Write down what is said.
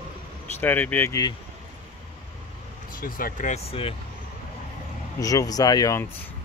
Cztery biegi, trzy zakresy, żółw zając.